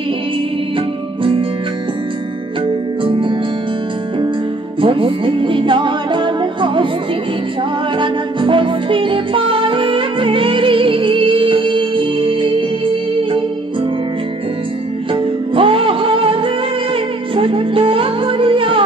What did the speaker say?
হস্তির নড়ান হস্তির চড়ান হস্তির পায়ে বেরি। ওহরে সত্য করিয়া।